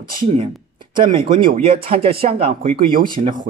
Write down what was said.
97年，在美国纽约参加香港回归游行的。